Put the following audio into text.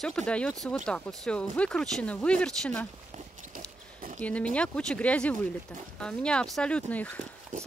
Все подается вот так вот, все выкручено, выверчено. И на меня куча грязи вылита. Меня абсолютно их